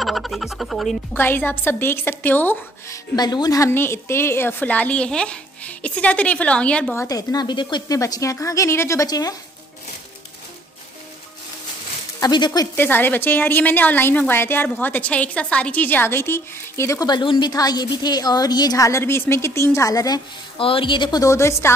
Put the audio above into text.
बहुत तेज इसको फोड़ी। गाइस आप सब देख सकते हो बलून हमने इतने फुला लिए हैं, इससे ज़्यादा नहीं फुलाऊंगी यार, बहुत है इतना। अभी देखो इतने बच गए हैं, कहाँ गए नीरज जो बचे हैं? अभी देखो इतने सारे बचे हैं यार। ये मैंने ऑनलाइन मंगवाए थे यार, बहुत अच्छा, एक साथ सारी चीज़ें आ गई थी। ये देखो बलून भी था, ये भी थे, और ये झालर भी, इसमें कि 3 झालर हैं। और ये देखो 2-2 स्टार।